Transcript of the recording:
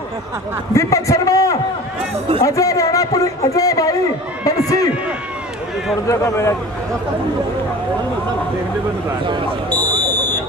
दीपक शर्मा, अजय राणापुरी, अजय भाई बंसी।